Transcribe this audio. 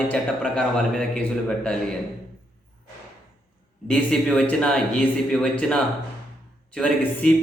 చట్ట ప్రకారం వాళ్ళ మీద కేసులు పెట్టాలి అని. డీసీపీ వచ్చినా, ఏసీపీ వచ్చినా, చివరికి సిపి.